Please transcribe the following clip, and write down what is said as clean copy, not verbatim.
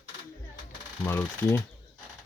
Malutki.